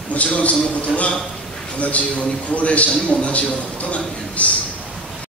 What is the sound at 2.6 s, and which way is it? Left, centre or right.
A man's voice, left.